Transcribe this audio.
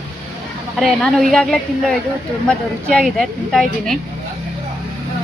ಅರೆ, ನಾನು ಈಗಾಗಲೇ ತಿಂದು ಇದು ತುಂಬ ರುಚಿಯಾಗಿದೆ, ತಿಂತಾ ಇದ್ದೀನಿ.